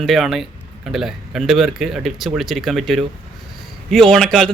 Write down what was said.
വണ്ടിയാണ്. കണ്ടില്ലേ, രണ്ടു പേർക്ക് അടിച്ച് പൊളിച്ചിരിക്കാൻ പറ്റിയൊരു ഈ ഓണക്കാലത്ത്.